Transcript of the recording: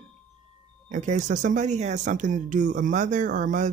Okay, so somebody has something to do, a mother or a